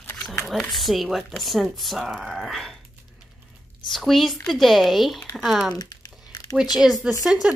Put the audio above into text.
So let's see what the scents are. Squeeze the Day, which is the scent of